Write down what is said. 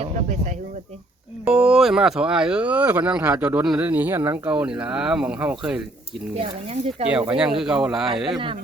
เราไปใส่หัวติ โอ้ยมาเถอะอ้ายเอ้ยคนนั่งถ่าเจ้าดนเลยนี่เฮียนหลังเก่านี่ล่ะหมองเฮาเคยกิน แก้วก็ยังคือเก่า แก้วก็ยังคือเก่าหลายเด้อ น้ำ